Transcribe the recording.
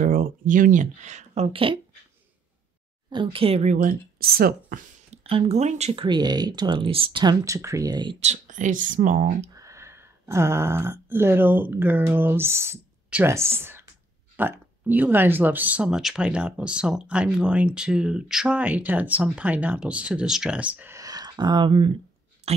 Union. Okay? Okay, everyone. So I'm going to create, or at least attempt to create, a small little girl's dress. But you guys love so much pineapple, so I'm going to try to add some pineapples to this dress. I